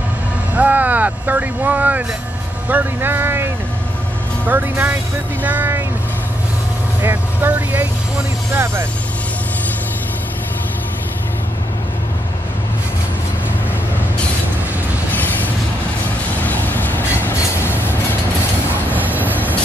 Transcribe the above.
31, 39, 39, 59, and 38, 27.